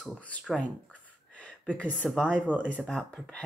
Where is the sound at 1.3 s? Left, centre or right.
Centre.